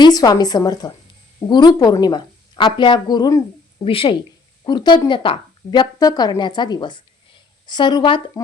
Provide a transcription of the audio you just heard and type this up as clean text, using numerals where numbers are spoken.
श्री स्वामी समर्थ. गुरुपौर्णिमा आपल्या गुरूंविषयी कृतज्ञता व्यक्त करण्याचा दिवस. सर्वात.